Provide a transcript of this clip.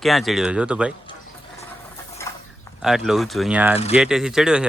ક્યાં ચડ્યો જો તો ભાઈ, આટલો ઊંચો અહીંયા ગેટેથી ચડ્યો છે.